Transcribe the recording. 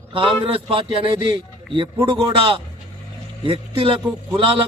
Congress party అనేది ఎప్పుడు కూడా వ్యక్తులకు, కులాలకు.